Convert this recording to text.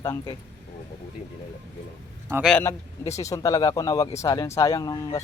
Tangke. Oo, mabuti hindi na ganun. Kaya nagdesisyon talaga ako na wag isalin. Sayang nung.